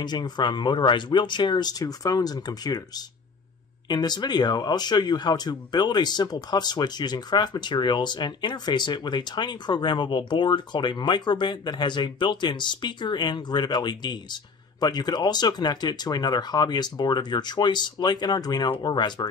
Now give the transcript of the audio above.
Ranging from motorized wheelchairs to phones and computers. In this video, I'll show you how to build a simple puff switch using craft materials and interface it with a tiny programmable board called a microbit that has a built-in speaker and grid of LEDs. But you could also connect it to another hobbyist board of your choice, like an Arduino or Raspberry.